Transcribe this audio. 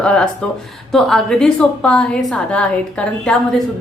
असतो तो अगदी सोपा आहे, साधा आहे, कारण त्यामध्ये सुद्धा.